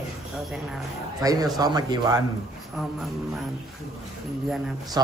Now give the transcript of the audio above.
ช.แสงนารายณ์ครับ ไฟต์นี้ซ้อมมากี่วัน ซ้อมมาประมาณ 1 เดือนครับ